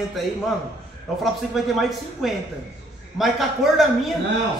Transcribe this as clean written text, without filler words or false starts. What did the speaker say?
Aí, mano, eu vou falar pra você que vai ter mais de 50. Mas com a cor da minha... Não.